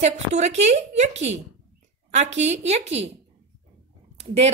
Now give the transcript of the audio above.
Você costura aqui e aqui. Aqui e aqui.